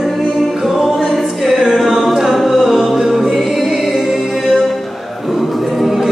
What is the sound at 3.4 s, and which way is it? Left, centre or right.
Music, centre.